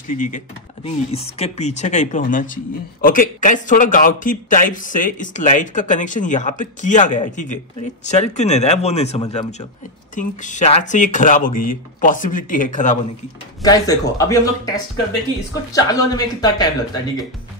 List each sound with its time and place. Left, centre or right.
0.1 s speech: left
13.6 s a man's voice: centre
15.7 s a man's voice: centre